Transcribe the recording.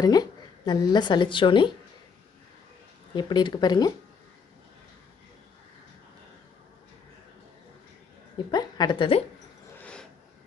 பாருங்க, நல்லா சலிச்சோன்னே எப்படி இருக்குது பாருங்க. இப்போ அடுத்தது.